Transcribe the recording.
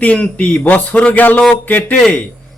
3টি বছর গেল কেটে।